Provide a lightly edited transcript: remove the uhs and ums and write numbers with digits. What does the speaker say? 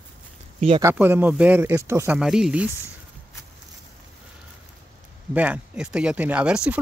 Y acá podemos ver estos amarilis. Vean, este ya tiene, a ver si